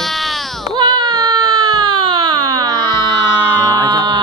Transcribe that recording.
ว้าว